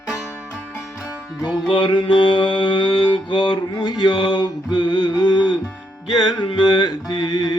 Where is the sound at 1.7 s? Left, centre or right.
Left.